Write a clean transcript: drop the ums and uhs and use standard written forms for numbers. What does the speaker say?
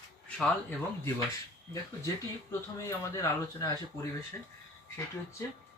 সাল এবং দিবস। দেখো, যেটি প্রথমেই আমাদের আলোচনায় আসে পরিবেশে, সেটি হচ্ছে